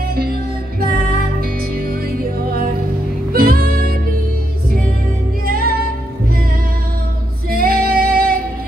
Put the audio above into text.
Goodbye to your buddies and your pals.